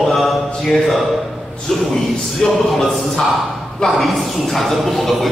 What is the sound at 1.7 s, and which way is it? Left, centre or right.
Music, centre.